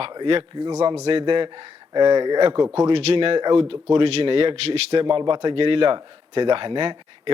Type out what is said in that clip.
Yek nizam zêde ew korucî ne, ew korucî ne. Yek ji işte malbata gerîla têda hene.